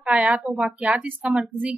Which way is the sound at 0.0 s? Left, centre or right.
Right.